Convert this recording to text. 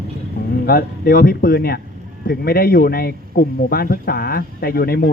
ก็เรียกว่าพี่ปืนเนี่ยถึงไม่ได้อยู่ในกลุ่มหมู่บ้านพฤกษาแต่อยู่ในหมู่